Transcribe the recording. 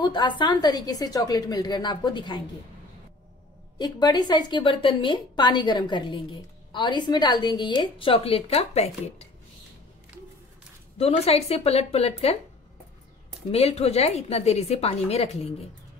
बहुत आसान तरीके से चॉकलेट मेल्ट करना आपको दिखाएंगे। एक बड़े साइज के बर्तन में पानी गर्म कर लेंगे और इसमें डाल देंगे ये चॉकलेट का पैकेट। दोनों साइड से पलट पलट कर मेल्ट हो जाए इतना देर इसे पानी में रख लेंगे।